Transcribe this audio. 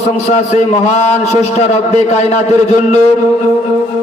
প্রশংসা সেই মহান স্রষ্টা রব্বে কায়নাতের জন্য।